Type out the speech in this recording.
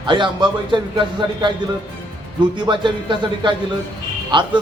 आई अंबाबाईच्या विकासासाठी काय दिलं? ज्योतिबाच्या विकासासाठी काय दिलं? अर्थ.